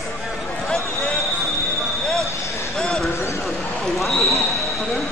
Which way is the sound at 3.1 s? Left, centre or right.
Left.